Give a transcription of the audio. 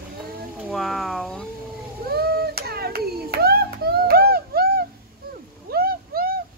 Wow.